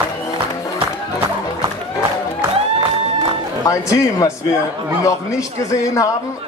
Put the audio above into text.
Ein Team, was wir noch nicht gesehen haben.